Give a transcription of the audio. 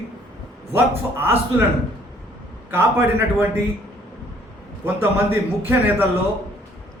వక్ఫ్ ఆస్తులను కాపాడినటువంటి కొంతమంది ముఖ్య నేతల్లో.